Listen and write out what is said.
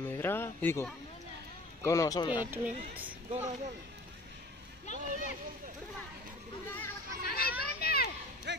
ఇదిగో 8 minutes.